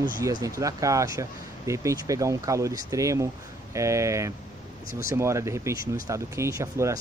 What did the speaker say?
Dias dentro da caixa, de repente pegar um calor extremo, se você mora de repente num estado quente, a